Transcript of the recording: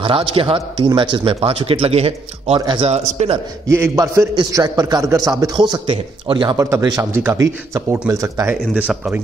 महाराज के हाथ 3 मैचेस में 5 विकेट लगे हैं और as a spinner ये एक बार फिर इस ट्रैक पर कारगर साबित हो सकते हैं और यहां पर तबरेज़ शम्सी का भी सपोर्ट मिल सकता है in this upcoming.